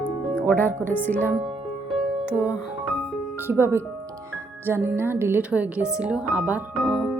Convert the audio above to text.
Order করেছিলাম, তো কীভাবে জানি না ডিলিট হয়ে গিয়েছিল, আবার।